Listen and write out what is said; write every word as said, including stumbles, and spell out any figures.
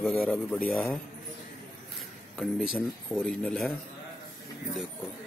वगैरह भी बढ़िया है, कंडीशन ओरिजिनल है। देखो।